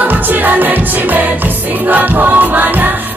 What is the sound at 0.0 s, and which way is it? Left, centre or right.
Music, right.